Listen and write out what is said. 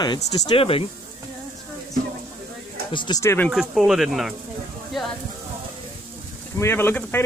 It's disturbing. Yeah, it's very disturbing. It's disturbing because Paula didn't know. Yeah. Can we have a look at the patio?